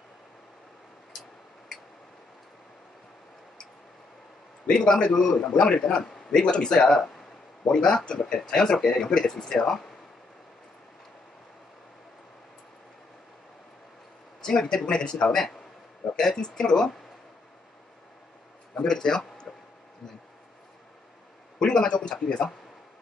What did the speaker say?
웨이브가 아무래도 이런 모양을 낼 때는 웨이브가 좀 있어야 머리가 좀 이렇게 자연스럽게 연결이 될 수 있으세요. 싱을 밑에 부분에 대신 다음에 이렇게 핀으로 연결해 주세요. 이렇게. 볼륨감만 조금 잡기 위해서.